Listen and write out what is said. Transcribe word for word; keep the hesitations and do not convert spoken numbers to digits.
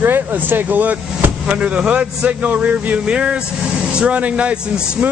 Great, let's take a look under the hood. Signal rear view mirrors. It's running nice and smooth.